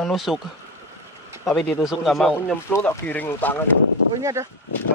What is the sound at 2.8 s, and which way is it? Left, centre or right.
Speech, left.